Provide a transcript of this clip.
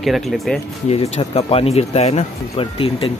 के रख लेते हैं। ये जो छत का पानी गिरता है ना, ऊपर 3 टंकी।